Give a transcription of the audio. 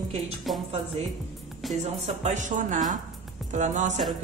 Aí de como fazer. Vocês vão se apaixonar. Falar, nossa, era o que